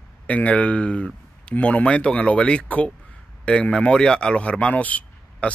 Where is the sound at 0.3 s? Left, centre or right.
Left.